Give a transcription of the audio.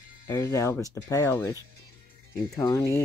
There's Elvis the Pelvis and Connie.